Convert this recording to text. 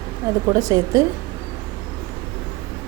அது கூட சேர்த்து.